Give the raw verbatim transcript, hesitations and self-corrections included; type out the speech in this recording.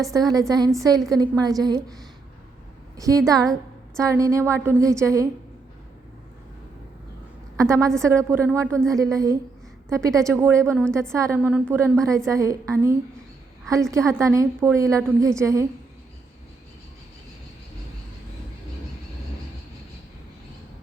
जास्त घालायचं आहे आणि सैल कणिक मळायची आहे. ही डाळ चाळणीने वाटून घ्यायची आहे. आता माझं सगळं पुरण वाटून झालेलं आहे. त्या पिठाचे गोळे बनवून त्यात सारण म्हणून पुरण भरायचं आहे आणि हलक्या हाताने पोळी लाटून घ्यायची आहे.